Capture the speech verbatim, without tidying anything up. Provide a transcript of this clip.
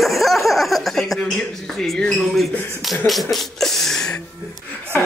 Shaking them hips and shit, you hear me?